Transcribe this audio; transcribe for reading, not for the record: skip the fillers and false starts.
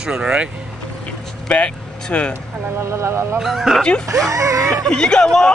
Road, all right? Back to. You got long.